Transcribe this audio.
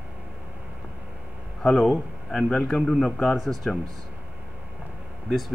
Hello and welcome to Navkar Systems. This